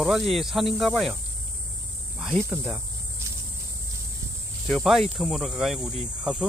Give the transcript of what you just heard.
도라지 산인가 봐요. 많이 있던데. 저 바위 틈으로 가가지고 우리 하수.